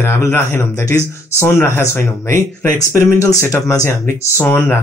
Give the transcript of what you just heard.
Variable राखेनौँ, that is सन राखेका छैनौँ है। र एक्सपेरिमेन्टल सेटअपमा चाहिँ हामीले सन।